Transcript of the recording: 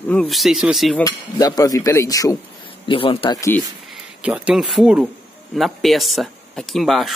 Não sei se vocês vão dar pra ver. Pera aí, deixa eu levantar aqui. Aqui, ó, tem um furo na peça aqui embaixo.